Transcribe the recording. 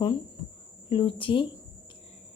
লুচি।